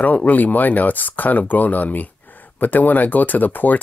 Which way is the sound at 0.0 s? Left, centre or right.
Left.